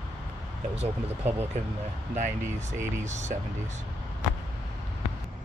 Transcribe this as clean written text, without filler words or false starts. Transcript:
That was open to the public in the 90s, 80s, 70s.